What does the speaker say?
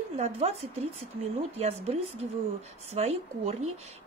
На 20-30 минут я сбрызгиваю свои корни.